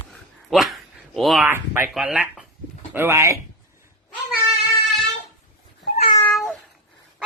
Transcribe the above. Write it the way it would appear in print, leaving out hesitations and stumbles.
ว้า โอ้ย ไปก่อนละ บ๊ายบาย บ๊ายบาย บ๊ายบาย